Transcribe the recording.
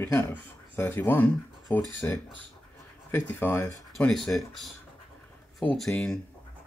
We have 31, 46, 55, 26, 14,